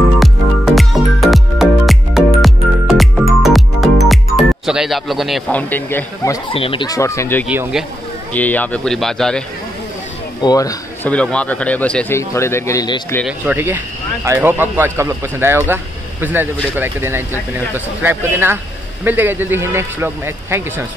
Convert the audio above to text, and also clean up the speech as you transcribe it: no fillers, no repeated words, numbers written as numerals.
So guys आप लोगों ने फाउंटेन के मस्त cinematic shots enjoy किए होंगे। ये यहाँ पे पूरी बाजार है और सभी लोग वहाँ पे खड़े हैं, बस ऐसे ही थोड़ी देर के लिए रेस्ट ले रहे हैं। तो ठीक है, I hope आपको आज का ब्लॉग पसंद आया होगा। पसंद आया तो वीडियो को लाइक कर देना, चैनल पर नहीं हो तो सब्सक्राइब कर देना। मिलते हैं जल्दी ही नेक्स्ट ब्लॉग में। Thank you so much.